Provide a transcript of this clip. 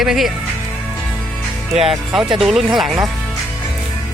ไหมพี่ เผื่อเขาจะดูรุ่นข้างหลังเนาะ